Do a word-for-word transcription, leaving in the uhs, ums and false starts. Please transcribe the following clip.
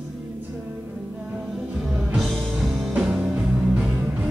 See you take another drive.